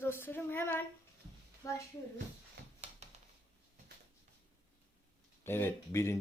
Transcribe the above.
Dostlarım, hemen başlıyoruz. Evet, birinci.